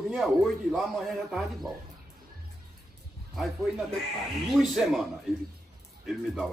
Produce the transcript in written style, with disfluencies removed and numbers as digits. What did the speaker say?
Vinha hoje de lá, amanhã já estava de volta. Aí foi indo até 2 semanas, ele me dava.